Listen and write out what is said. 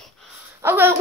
Okay.